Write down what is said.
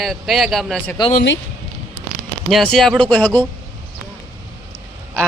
કયા ગામના છે કહો મમ્મી? ત્યાં છે આપણું કોઈ હગું? આ.